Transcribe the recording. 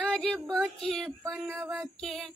बचपनवा के।